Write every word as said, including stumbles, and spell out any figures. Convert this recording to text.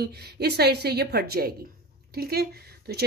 इस साइड से ये फट जाएगी, ठीक है। तो।